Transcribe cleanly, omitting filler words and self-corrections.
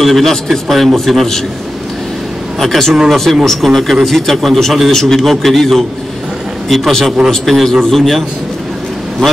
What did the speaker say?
De Velázquez para emocionarse. ¿Acaso no lo hacemos con la que recita cuando sale de su Bilbao querido y pasa por las peñas de Orduña?